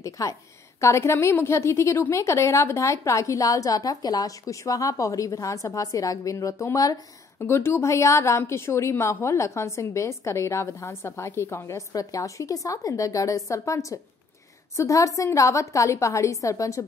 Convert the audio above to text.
दिखाए। कार्यक्रम में मुख्य अतिथि के रूप में करेरा विधायक प्रागीलाल जाटव, कैलाश कुशवाहा, पोहरी विधानसभा से राघवेंद्र तोमर, गुड्डू भैया, रामकिशोरी माहौल, लखन सिंह बेस, करेरा विधानसभा के कांग्रेस प्रत्याशी के साथ इंदरगढ़ सरपंच सुधर सिंह रावत, काली पहाड़ी सरपंच।